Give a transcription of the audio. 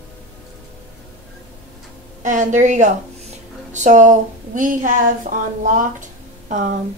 And there you go. So we have unlocked.